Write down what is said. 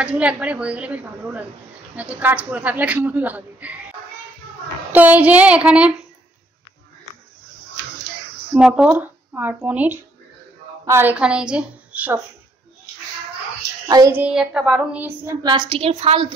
কাজগুলো একবারে হয়ে গেলে বেশ ভালোও লাগে, নয়তো কাজ করে থাকলে কেমন লাগে। তো এই যে এখানে মটর আর পনির, আর এখানে এই যে সব, আর এই যে একটা বারণ নিয়ে এসেছিলাম প্লাস্টিকের ফালতু।